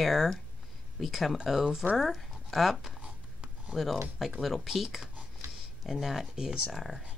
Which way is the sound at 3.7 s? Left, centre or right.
Centre.